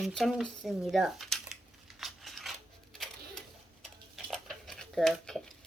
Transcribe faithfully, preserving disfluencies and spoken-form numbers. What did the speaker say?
괜찮습니다. 이렇게.